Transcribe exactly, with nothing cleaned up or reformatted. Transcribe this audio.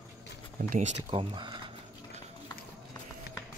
Penting istiqomah.